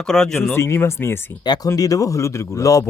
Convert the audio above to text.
করার জন্য চিংড়ি মাছ নিয়েছি। এখন দিয়ে দেবো হলুদের গুঁড়ো, লবণ।